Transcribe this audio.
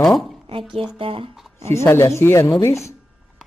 Aquí está. Sí sale así, Anubis.